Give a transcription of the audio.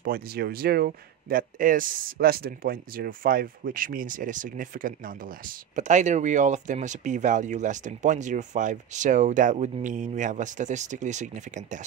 0.00, that is less than 0.05, which means it is significant nonetheless. But either way, all of them has a p-value less than 0.05, so that would mean we have a statistically significant test.